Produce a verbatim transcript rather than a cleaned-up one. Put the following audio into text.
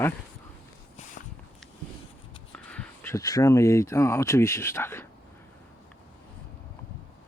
Tak? Przetrzemy jej. O, oczywiście, że tak.